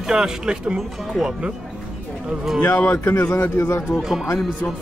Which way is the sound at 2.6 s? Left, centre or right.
Left.